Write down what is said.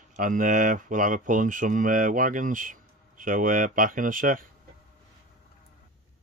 And we'll have it pulling some wagons. So back in a sec.